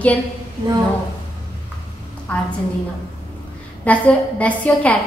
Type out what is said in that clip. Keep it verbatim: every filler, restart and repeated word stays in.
No. Argentina. Does does your character